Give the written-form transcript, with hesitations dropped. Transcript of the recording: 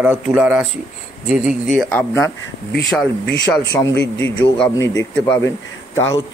তুলা রাশি, যেদিক দিয়ে আপনার বিশাল বিশাল সমৃদ্ধি যোগ আপনি দেখতে পাবেন তা হচ্ছে।